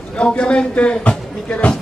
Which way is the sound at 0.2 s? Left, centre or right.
Left.